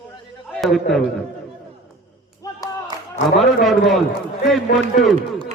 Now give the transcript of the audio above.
করতে হবে না। আবারও ডট বল, এই মন্টু।